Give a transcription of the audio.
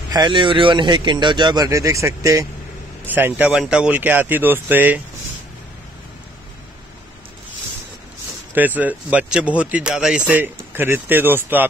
Hello everyone, है Kinder Joy भरने देख सकते, सांता बंटा बोल के आती दोस्तों ये। तो इस बच्चे बहुत ही ज़्यादा इसे खरीदते हैं दोस्तों। आप।